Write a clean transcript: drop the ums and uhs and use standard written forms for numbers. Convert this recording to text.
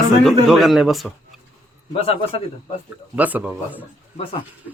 दोघांना बसवा. बसा बसा तिथं. बस बाबा. बसा.